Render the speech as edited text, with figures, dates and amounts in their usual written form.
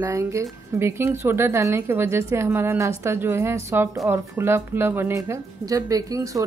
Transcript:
मिलाएंगे। Baking soda डालने की वजह से हमारा नाश्ता जो है सॉफ्ट और फूला फूला बनेगा। जब बेकिंग सोडा